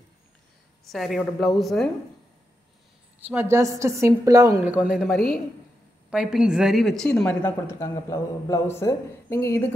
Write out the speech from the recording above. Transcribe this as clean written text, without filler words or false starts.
சாரியோட ப்ளவுஸு சும்மா ஜஸ்ட் சிம்பிளாக உங்களுக்கு வந்து இந்த மாதிரி பைப்பிங் ஜரி வச்சு இந்த மாதிரி தான் கொடுத்துருக்காங்க ப்ளவுஸு. நீங்கள் இதுக்கு.